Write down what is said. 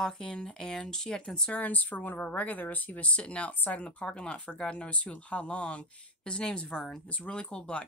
Talking, and she had concerns for one of our regulars. He was sitting outside in the parking lot for God knows how long. His name's Vern. He's a really cool black.